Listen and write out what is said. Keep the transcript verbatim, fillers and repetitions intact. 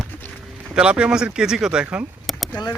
Tilapia মাছের KG কত এখন?